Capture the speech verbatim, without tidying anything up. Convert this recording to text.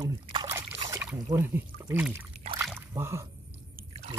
បងប្អូននេះអុយវ៉ា។